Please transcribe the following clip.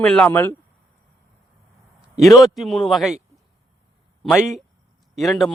இல்லாமல் 23 வகை மை 2.